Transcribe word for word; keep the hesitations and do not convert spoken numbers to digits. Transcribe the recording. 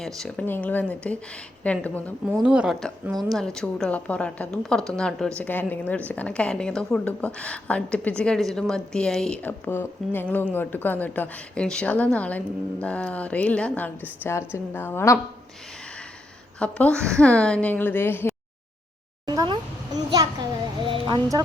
വിചാരിച്ചു. അപ്പം ഞങ്ങൾ വന്നിട്ട് രണ്ട് മൂന്ന് മൂന്ന് പൊറോട്ട, മൂന്ന് നല്ല ചൂടുള്ള പൊറോട്ട, അതും പുറത്തുനിന്ന് നാട്ടു മേടിച്ച്, ക്യാൻറ്റീനിൽ നിന്ന് മേടിച്ചു. കാരണം ക്യാൻറ്റീനിലത്തെ ഫുഡ് ഇപ്പോൾ അടുപ്പിച്ച് കടിച്ചിട്ട് മതിയായി. അപ്പോൾ ഞങ്ങൾ ഇങ്ങോട്ടേക്ക് വന്നു കേട്ടോ. ഇൻഷാ അല്ലാ നാളെ എന്താ അറിയില്ല, നാളെ ഡിസ്ചാർജ് ഉണ്ടാവണം. അപ്പോൾ ഞങ്ങളിതേ എന്താണ്? അഞ്ചാൾ.